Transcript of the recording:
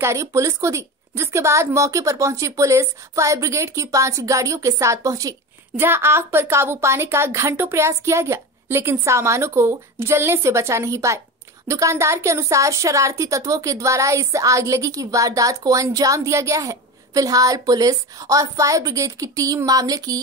Police को दी, जिसके बाद मौके पर पहुंची police fire brigade की 5 गाड़ियों के साथ पहुंची, जहां आग पर काबू पाने का घंटों प्रयास किया गया, लेकिन सामानों को जलने से बचा नहीं पाए। दुकानदार के अनुसार शरारती तत्वों के द्वारा इस आगलगी की वारदात को अंजाम दिया गया है। फिलहाल पुलिस और फायर ब्रिगेड की टीम मामले की